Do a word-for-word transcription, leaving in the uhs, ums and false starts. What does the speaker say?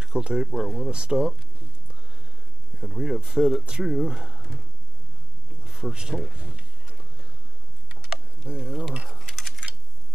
Electrical tape where I want to stop, and we have fed it through the first hole. Now.